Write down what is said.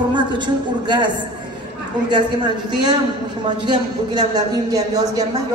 Hurmat uchun Urgaz. Urgazga man judayam bu gilamlarni uyimga ham yozganman.